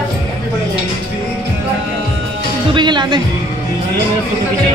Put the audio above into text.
तू भी खिला दे।